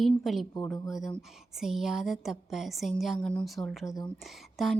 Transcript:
வீண் பழி போடுவதும், செய்யாத தப்பை செஞ்சாங்கன்னு சொல்கிறதும், தான்.